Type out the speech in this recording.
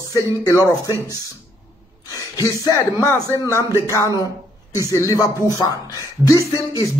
Saying a lot of things. He said Mazi Nnamdi Kanu is a Liverpool fan. This thing is